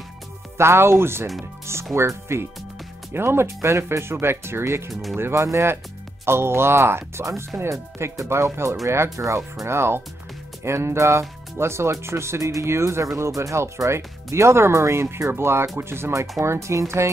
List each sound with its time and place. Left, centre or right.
0.6 s speech: right
9.1 s speech: right
9.7 s speech: right